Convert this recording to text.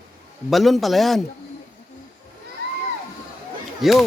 Balon pala yan. Yo.